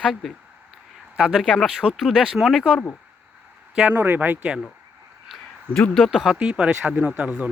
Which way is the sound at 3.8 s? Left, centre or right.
Right.